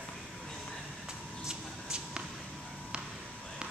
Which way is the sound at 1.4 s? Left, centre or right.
Centre.